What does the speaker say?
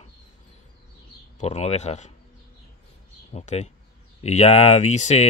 Por no dejar. Ok. Y ya dice.